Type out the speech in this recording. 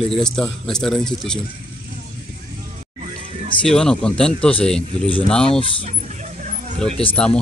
Alegría a esta gran institución. Sí, bueno, contentos, ilusionados. Creo que estamos.